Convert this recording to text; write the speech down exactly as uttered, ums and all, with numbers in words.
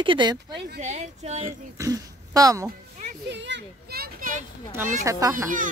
Aqui dentro. Pois é, que horas, gente? Vamos. Vamos retornar.